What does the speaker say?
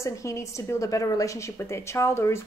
Here needs to build a better relationship with their child or is